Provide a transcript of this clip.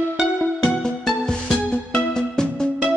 (no speech)